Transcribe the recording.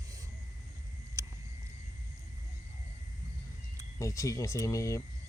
นี่ฉีกจั่งซี้มี